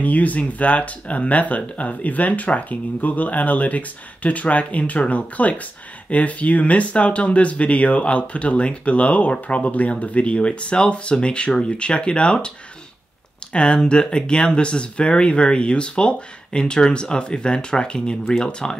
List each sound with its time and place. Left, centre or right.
0.0 s speech: left